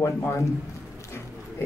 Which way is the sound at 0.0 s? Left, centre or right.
Left.